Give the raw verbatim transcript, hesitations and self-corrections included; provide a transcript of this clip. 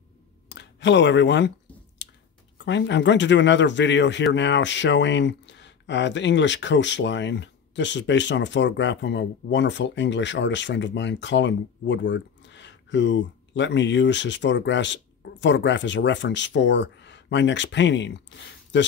Hello everyone. I'm going to do another video here now showing uh, the English coastline. This is based on a photograph from a wonderful English artist friend of mine, Colin Woodward, who let me use his photographs, photograph as a reference for my next painting. This